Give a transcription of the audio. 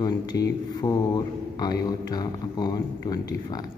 24 iota upon 25.